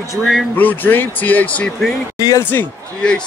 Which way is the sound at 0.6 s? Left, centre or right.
Left.